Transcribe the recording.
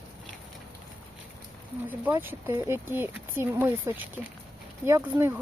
Ось бачите, які ці мисочки, як з них.